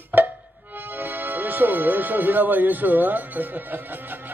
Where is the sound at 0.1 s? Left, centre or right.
Right.